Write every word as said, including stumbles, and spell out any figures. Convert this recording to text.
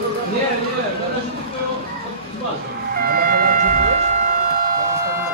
Nie, nie, na razie tylko odważam. A na Holandzie byłeś?